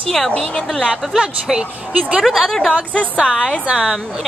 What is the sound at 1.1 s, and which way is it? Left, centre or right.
Speech, centre.